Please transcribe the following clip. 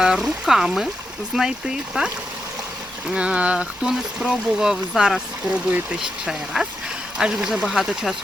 Руками знайти, так? Хто не спробував, зараз спробуєте ще раз, адже вже багато часу.